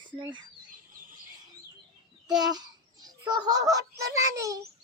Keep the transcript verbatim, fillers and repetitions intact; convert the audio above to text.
তে সহ হতো না।